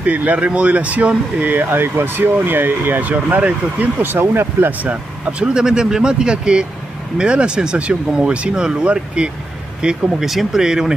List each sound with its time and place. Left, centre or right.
0.0 s speech: right
4.0 s speech: right
4.6 s speech: right
5.4 s speech: centre
10.2 s speech: centre